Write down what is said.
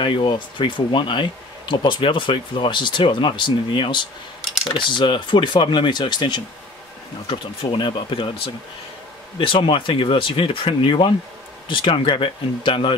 or 341A, or possibly other devices too. I don't know if it's anything else. But this is a 45mm extension. I've dropped it on the floor now, but I'll pick it up in a second. It's on my Thingiverse. If you need to print a new one, just go and grab it and download